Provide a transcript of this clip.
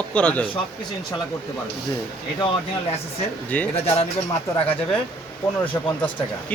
করা যাবে। সবকিছু ইনশাআল্লাহ করতে পারবেন। এটা অরিজিনাল এসএসএল। এটা যারা নেবেন মাত্র রাখা যাবে 1550 টাকা।